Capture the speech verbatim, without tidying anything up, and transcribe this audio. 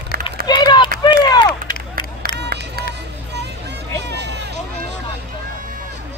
Get up field!